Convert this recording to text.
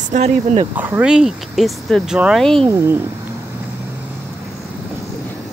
It's not even the creek, it's the drain.